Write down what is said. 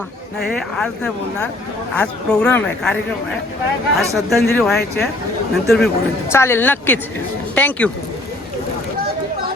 नाही, हे आज नाही बोलणार. आज प्रोग्राम आहे, कार्यक्रम आहे. आज श्रद्धांजली व्हायची आहे, नंतर मी बोलेन. चालेल, नक्कीच. Thank you.